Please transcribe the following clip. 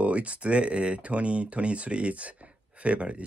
It's today, 2023 is February.